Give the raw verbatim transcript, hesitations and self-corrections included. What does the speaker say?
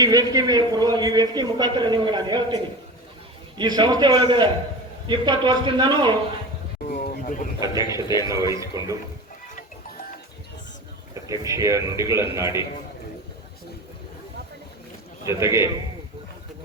ಈ ವೇದಿಕೆ ಮೇಲೆ ಪೂರ್ವ ಈ ವೇದಿಕೆ ಮುಖಾಂತರ ನಿಮಗೆ ನಾನು ಹೇಳ್ತೀನಿ, ಈ ಸಂಸ್ಥೆ ಒಳಗೆ ಇಪ್ಪತ್ತು ವರ್ಷದಿಂದನೂ ಅಧ್ಯಕ್ಷತೆಯನ್ನು ವಹಿಸಿಕೊಂಡು ಅಧ್ಯಕ್ಷೀಯ ನುಡಿಗಳನ್ನಾಡಿ, ಜೊತೆಗೆ.